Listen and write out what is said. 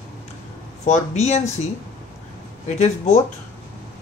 For B and C, it is both.